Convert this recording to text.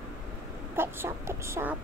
Pet shop, pet shop.